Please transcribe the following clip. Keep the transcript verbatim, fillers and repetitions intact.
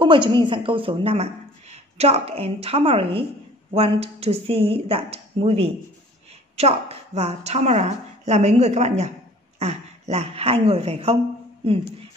Cô mời chúng mình sang câu số năm ạ. Jock and Tamara want to see that movie. Jock và Tamara là mấy người các bạn nhỉ? À, là hai người phải không? Ừ.